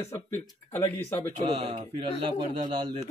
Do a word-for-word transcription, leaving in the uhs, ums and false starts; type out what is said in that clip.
सब फिर अलग ही हिसाब है, चलो करके। हाँ, फिर अल्लाह पर्दा डाल देता।